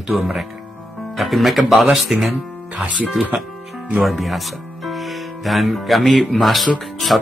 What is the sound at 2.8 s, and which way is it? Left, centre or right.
Speech, right.